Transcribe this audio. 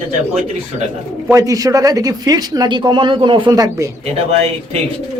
3500 টাকা। 3500 টাকা। এটা কি ফিক্সড নাকি কমানোর কোনো অপশন থাকবে? এটা ভাই ফিক্সড।